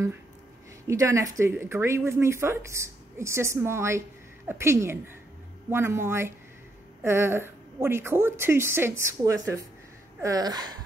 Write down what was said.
You don't have to agree with me, folks. It's just my opinion. One of my, what do you call it? 2 cents worth of